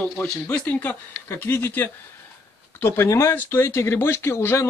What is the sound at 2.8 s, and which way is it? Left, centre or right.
Speech, left.